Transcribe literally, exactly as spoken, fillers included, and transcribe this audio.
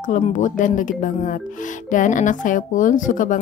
lembut dan legit banget. Dan anak saya pun suka banget.